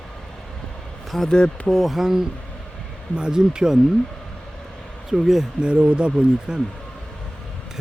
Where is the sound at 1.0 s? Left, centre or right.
Centre.